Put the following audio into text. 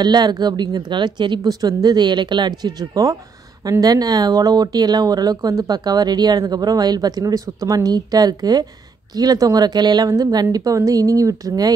நல்லா இருக்குது அப்படிங்கிறதுக்காக செரி பூஸ்ட் வந்து இது இலைக்கெல்லாம் அடிச்சிட்ருக்கோம். அண்ட் then உழவு ஓட்டி எல்லாம் ஓரளவுக்கு வந்து பக்காவாக ரெடி ஆனதுக்கப்புறம் வயல் பார்த்திங்கன்னா இப்படி சுத்தமாக நீட்டாக இருக்குது. கீழே தொங்குற கிளையெல்லாம் வந்து கண்டிப்பாக வந்து இணுங்கி விட்டுருங்க.